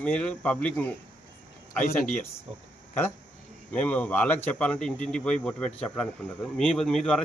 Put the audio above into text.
మీరు public ice and years కదా, మేము వాళ్ళకి చెప్పాలంటే ఇంటింటికి పోయి బొట్టు పెట్టి చెప్పడానికి ఉండదు. మీ ద్వారా.